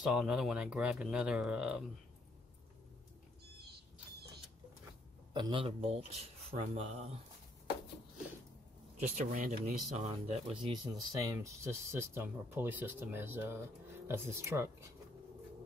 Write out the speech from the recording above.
Saw another one. I grabbed another bolt from just a random Nissan that was using the same system or pulley system as this truck.